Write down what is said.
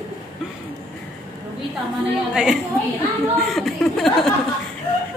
Ruby, tama na yan. Ay.